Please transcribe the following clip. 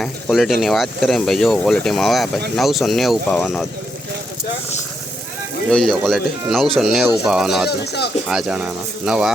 ક્વોલિટીની વાત કરીએ ભાઈ, જો ક્વોલિટીમાં આવે ભાઈ 990 ભાવવાનો હતો. જોઈ લો ક્વોલિટી, 990 ભાવવાનો હતો આ ચણાનો નવા.